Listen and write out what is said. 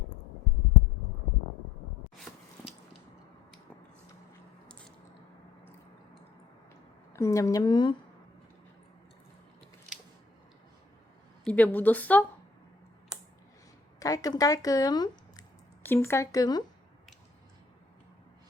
냠냠. 입에 묻었어? 깔끔깔끔. 김 깔끔.